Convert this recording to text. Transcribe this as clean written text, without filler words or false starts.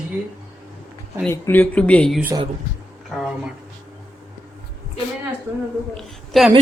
અને એકલું એકલું બે ગયું સારું ખાવા માટે. તમે નાસ્તો નતો કર્યો. તે અમે.